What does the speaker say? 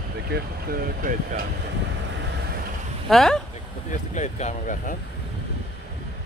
Ik eerst de kleedkamer. Hè? Ik moet eerst de kleedkamer weg, hè?